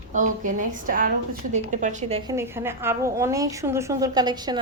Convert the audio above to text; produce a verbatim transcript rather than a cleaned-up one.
ওকে, next আরও কিছু দেখতে পাচ্ছি। দেখেন, এখানে আরও অনেক সুন্দর সুন্দর কালেকশন।